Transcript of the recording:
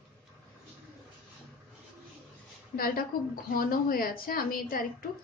ডালটা খুব ঘন হয়ে আছে, আমি এটা আরেকটু